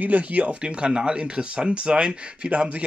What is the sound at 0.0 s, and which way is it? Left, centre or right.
Speech, right.